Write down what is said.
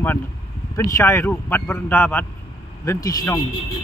Ban pynshai ruh bad baranda bad lynti shnong.